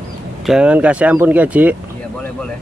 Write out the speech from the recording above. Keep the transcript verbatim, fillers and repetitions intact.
Jangan kasih ampun Ki Haji. Iya, boleh boleh.